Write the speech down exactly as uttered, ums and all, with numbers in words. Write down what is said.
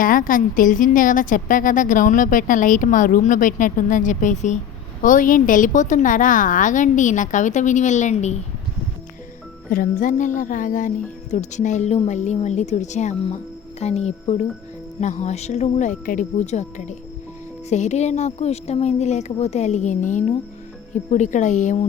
కానీ తెలిసిందే కదా, చెప్పా కదా గ్రౌండ్లో పెట్టిన లైట్ మా రూమ్లో పెట్టినట్టుందని చెప్పేసి. ఓ ఏంటి వెళ్ళిపోతున్నారా? ఆగండి, నా కవిత విని వెళ్ళండి. రంజాన్ నెల రాగానే తుడిచిన ఇల్లు మళ్ళీ మళ్ళీ తుడిచే అమ్మ. కానీ ఇప్పుడు నా హాస్టల్ రూమ్లో ఎక్కడి బూజు అక్కడే. సెహరీలో నాకు ఇష్టమైంది లేకపోతే అలిగే నేను ఇప్పుడు ఇక్కడ ఏము.